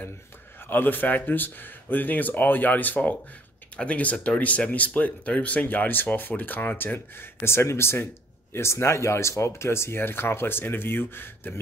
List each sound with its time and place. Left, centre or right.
0.7 s speech: left